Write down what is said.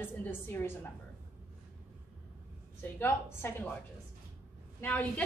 In this series of number. So you go, second largest. Now you get